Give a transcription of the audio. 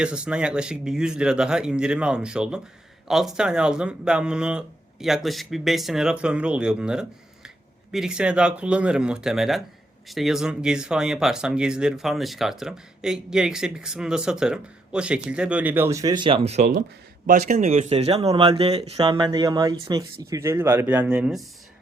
Piyasasından yaklaşık bir 100 lira daha indirimi almış oldum. 6 tane aldım. Ben bunu yaklaşık bir 5 sene raf ömrü oluyor bunların. 1-2 sene daha kullanırım muhtemelen. İşte yazın gezi falan yaparsam gezileri falan da çıkartırım. Gerekirse bir kısmını da satarım. O şekilde böyle bir alışveriş yapmış oldum. Başka ne göstereceğim? Normalde şu an bende Yamaha X-Max 250 var, bilenleriniz.